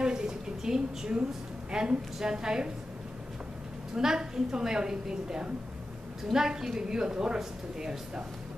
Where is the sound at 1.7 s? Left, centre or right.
Right.